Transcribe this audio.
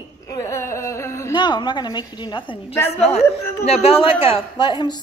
No, I'm not going to make you do nothing. You just smell it. No, Belle, let go. Let him.